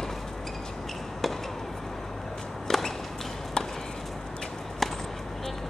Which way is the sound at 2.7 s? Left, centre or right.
Centre.